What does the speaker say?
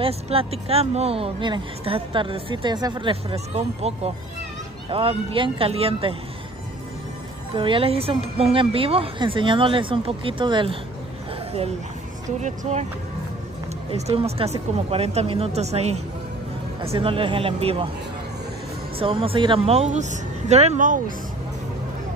Les platicamos. Miren, esta tardecita ya se refrescó un poco. Estaba bien caliente. Pero ya les hice un en vivo enseñándoles un poquito del studio tour. Estuvimos casi como 40 minutos ahí haciéndoles el en vivo. So vamos a ir a Moe's. They're in Moe's.